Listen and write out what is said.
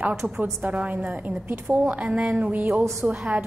Arthropods that are in the pitfall. And then we also had